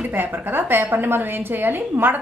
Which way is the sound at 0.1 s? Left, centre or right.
Right.